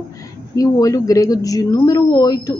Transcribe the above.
E o olho grego de número 8.